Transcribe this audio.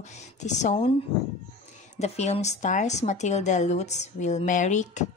Tissone. The film stars Matilda Lutz, Will Merrick,